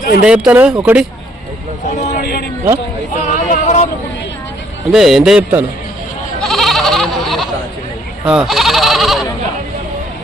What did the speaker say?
ఎంత చెప్తాను ఒకటి? ఆ? అంటే ఎంత చెప్తాను? ఆ.